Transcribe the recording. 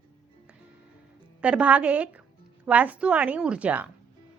तर भाग 1, वास्तू आणि ऊर्जा.